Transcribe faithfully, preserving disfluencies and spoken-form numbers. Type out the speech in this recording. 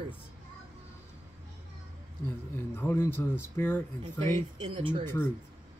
And, and holiness of the Spirit and, faith, And faith in the truth. in the truth.